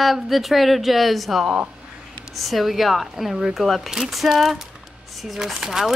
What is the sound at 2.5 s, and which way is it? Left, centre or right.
A woman's voice, centre.